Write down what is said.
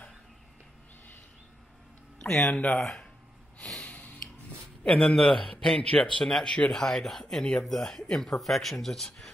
And then the paint chips, and that should hide any of the imperfections. It's